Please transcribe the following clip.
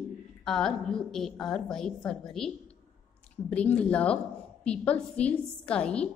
Ruary February. Bring love, people feel sky.